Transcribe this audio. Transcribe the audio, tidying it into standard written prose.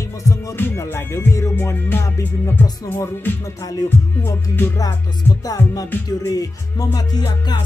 मसँग रुन लाग्यो। मेरो मनमा विभिन्न प्रश्नहरू उठ्न थाल्यो। ऊ अघिल्लो रात अस्पतालमा बित्यो रे। म माथि आकाश।